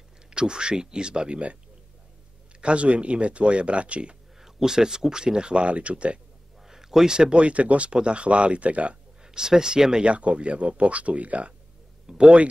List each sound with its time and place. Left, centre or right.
0.3 s speech: right
2.6 s speech: right
4.4 s speech: centre; by 5.7 s right
5.7 s speech: right
6.6 s a sound: centre
7.1 s speech: right
7.3 s speech: right
7.9 s speech: right
9.2 s speech: right
10.0 s speech: right
12.1 s speech: centre